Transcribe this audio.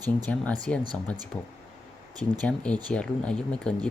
ชิงแชมป์อาเซียน 2016 ชิงแชมป์เอเชียรุ่นอายุไม่เกิน